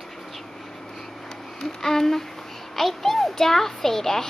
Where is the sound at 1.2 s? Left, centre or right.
Centre.